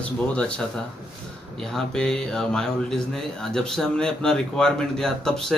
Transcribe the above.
बहुत अच्छा था। यहाँ पे माई हॉलीडेज़ ने जब से हमने अपना रिक्वायरमेंट दिया तब से।